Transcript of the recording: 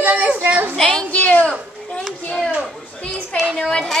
Thank you. Thank you. Please pay no attention.